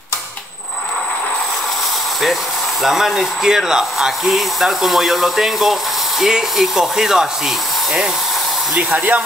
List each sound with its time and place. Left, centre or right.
2.8 s speech: centre
8.9 s speech: right